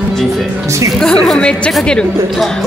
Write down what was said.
人生。めっちゃかける。